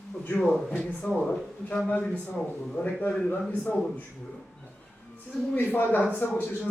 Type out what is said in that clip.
Hoca olarak, bir insan olarak mükemmel bir insan olduğunu, örnekler verilen bir insan olduğunu düşünüyorum. Sizin bu ifade hadise bakış açınız.